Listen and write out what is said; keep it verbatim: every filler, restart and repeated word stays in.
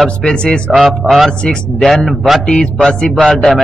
Subspaces of R six, then what is possible dimension?